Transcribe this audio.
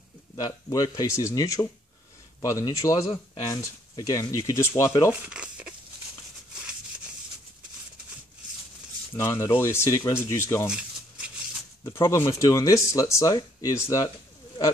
That workpiece is neutral by the neutraliser, and again, you could just wipe it off, knowing that all the acidic residue's gone. The problem with doing this, let's say, is that at